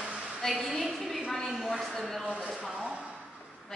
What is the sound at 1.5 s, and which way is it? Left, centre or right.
Speech, centre.